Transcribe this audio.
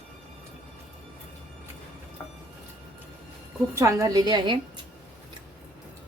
खूप छान झालेली आहे.